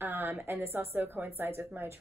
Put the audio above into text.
And this also coincides with my